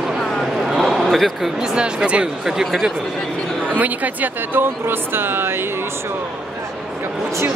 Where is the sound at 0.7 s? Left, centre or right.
Centre.